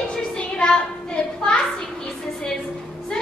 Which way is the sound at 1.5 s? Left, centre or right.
Centre.